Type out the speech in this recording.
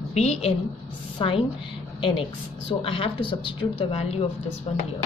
Bn sine nx. So I have to substitute the value of this one here.